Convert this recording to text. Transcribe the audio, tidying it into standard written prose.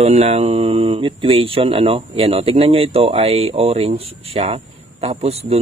Ng mutation, ano, yan o. Tignan nyo, ito ay orange siya. Tapos dun